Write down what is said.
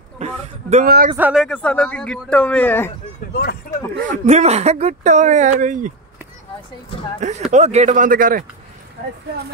दिमाग साले के सालों की गिट्टों में है, दिमाग गुट्टों में है भाई। ओ गेट बंद कर।